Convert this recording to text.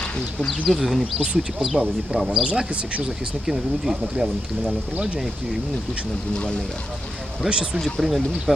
Підозрювані, по суті, позбавлені права на захист, якщо захисники не володіють матеріалами кримінального провадження, які йому не включені обвинувальний акт. Врешті судді прийняли, ну,